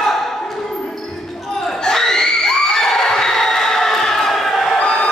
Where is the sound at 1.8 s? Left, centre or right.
Centre.